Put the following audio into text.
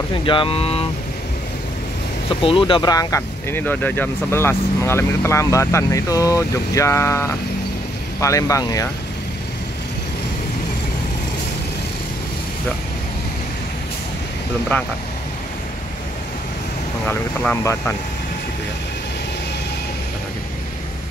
Harusnya jam 10 udah berangkat. Ini udah ada jam 11, mengalami keterlambatan. Itu Jogja Palembang ya. Udah, belum berangkat. Mengalami keterlambatan di situ ya.